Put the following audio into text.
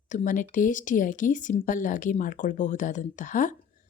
ತುಂಬಾ ಟೇಸ್ಟಿಯಾಗಿ ಸಿಂಪಲ್ಲಾಗಿ ಮಾಡ್ಕೊಳ್ಬಹುದಾದಂತಹ.